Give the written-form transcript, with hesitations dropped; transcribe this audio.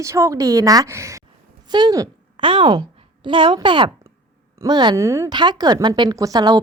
โชคดีนะ ซึ่งอ้าวแล้วแบบ เหมือนถ้าเกิดมันเป็นกุศโล